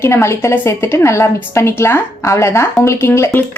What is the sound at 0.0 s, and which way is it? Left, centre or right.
A woman's voice, left.